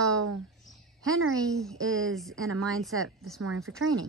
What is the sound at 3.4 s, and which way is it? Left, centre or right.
Speech, right.